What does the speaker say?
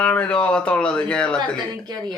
ലോകത്തുള്ളത് കേരളത്തില്. എനിക്കറിയാം.